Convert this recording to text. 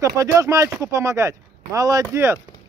Пойдешь мальчику помогать? Молодец.